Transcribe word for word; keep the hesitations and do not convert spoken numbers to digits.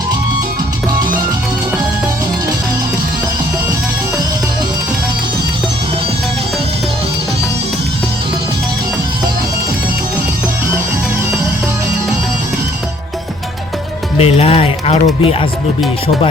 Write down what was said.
মেলায় আরবি আজনবী সবাই।